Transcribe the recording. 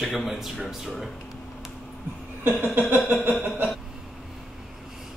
Check out my Instagram story.